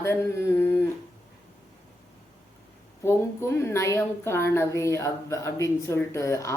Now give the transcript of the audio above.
அதன் பொங்கும் நயம் காணவே அப்படின்னு சொல்லிட்டு.